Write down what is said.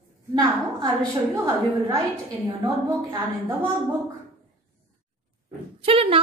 Now I will show you how you will write in your notebook and in the workbook. Children, now